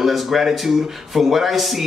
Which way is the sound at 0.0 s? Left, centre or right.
Centre.